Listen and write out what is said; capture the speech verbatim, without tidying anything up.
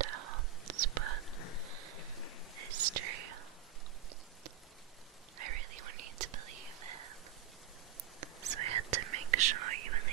Doubts, but it's true. I really want you to believe it. So I had to make sure you were.